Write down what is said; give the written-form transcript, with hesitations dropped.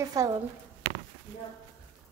Your phone. No.